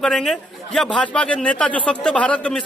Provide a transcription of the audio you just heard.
करेंगे या भाजपा के नेता जो स्वच्छ भारत के।